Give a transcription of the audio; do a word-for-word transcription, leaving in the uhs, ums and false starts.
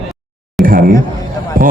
ขัน เพราะ